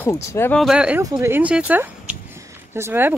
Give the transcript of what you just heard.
Goed, we hebben al heel veel erin zitten. Dus we hebben